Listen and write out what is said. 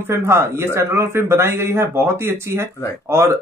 Film, हाँ ये stand alone film बनाई गई है, बहुत ही अच्छी है। और